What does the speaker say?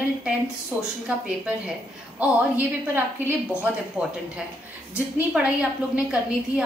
10th social का paper है और ये पेपर आपके लिए बहुत इंपॉर्टेंट है। जितनी पढ़ाई आप लोग ने करनी थी।